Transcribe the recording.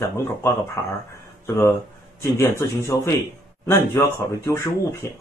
在门口挂个牌儿，这个进店自行消费，那你就要考虑丢失物品。